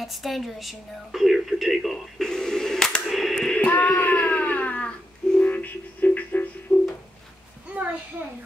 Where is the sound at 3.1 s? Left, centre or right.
Centre.